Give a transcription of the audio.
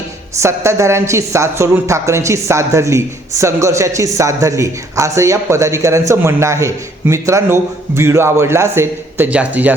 सत्ताधाऱ्यांची साथ सोडून ठाकरेंची साथ धरली, संघर्षाची साथ धरली, असं या पदाधिकाऱ्यांचं म्हणणं आहे. मित्रांनो, व्हिडिओ आवडला असेल तर जास्तीत जास्त.